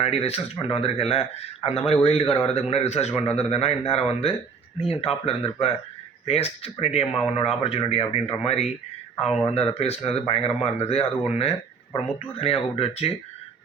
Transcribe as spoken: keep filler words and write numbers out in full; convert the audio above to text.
முன்னாடி ரிசர்ச் பண்ணிட்டு வந்திருக்கல, அந்த மாதிரி ஒயில்டு கார்டு வரதுக்கு முன்னாடி ரிசர்ச் பண்ணிட்டு வந்திருந்தேன்னா இந்நேரம் வந்து நீயும் டாப்பில் இருந்திருப்ப, வேஸ்ட் பண்ணிட்டேம்மா உன்னோட ஆப்பர்ச்சுனிட்டி அப்படின்ற மாதிரி அவங்க வந்து அதை பேசுனது பயங்கரமாக இருந்தது. அது ஒன்று. அப்புறம் முத்துவை தனியாக கூப்பிட்டு வச்சு.